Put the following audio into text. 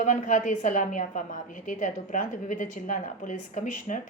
ભવન ખાતે સલામી આપવામાં આવી હતી. તદુપરાંત વિવિધ જિલ્લાના પોલીસ કમિશનર.